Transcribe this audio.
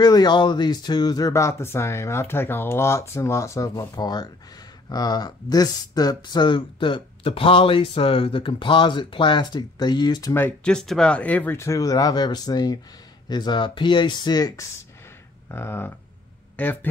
Really, all of these tools, they're about the same. I've taken lots and lots of them apart. The poly, so the composite plastic they use to make just about every tool that I've ever seen is a PA6, FP.